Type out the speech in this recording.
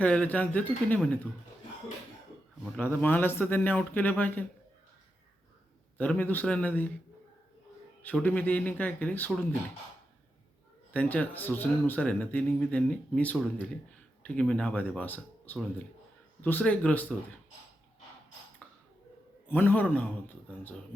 खेळायला चान्स देतो की नाही म्हणे तू. म्हटलं आता मलाच तर त्यांनी आऊट केले पाहिजे, तर मी दुसऱ्यांना देईल. शेवटी मी ती इनिंग काय केली, सोडून दिली. त्यांच्या सूचनेनुसार आहे ना ती इनिंग मी सोडून दिली. ठीक आहे, मी नाबाद आहे बा असं सोडून दिली. दुसरे एक गृहस्थ होते, मनोहर नाव होतं त्यांचं.